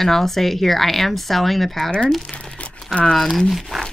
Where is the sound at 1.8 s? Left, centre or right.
Left.